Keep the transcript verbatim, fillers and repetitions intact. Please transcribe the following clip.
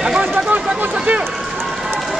À gauche, à gauche, à gauche, ça tire.